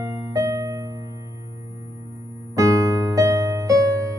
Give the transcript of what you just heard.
(no speech)